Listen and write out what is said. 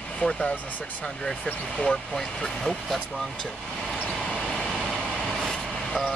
4,654.3. Nope, that's wrong too.